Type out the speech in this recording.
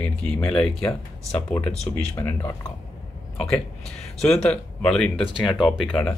എനിക്ക് ഇമെയിൽ അയയ്ക്കുക, support@subeeshmenon.com. Okay, so ഇന്നത്തെ വളരെ ഇൻട്രസ്റ്റിംഗ് ആയ ടോപ്പിക്കാണ്.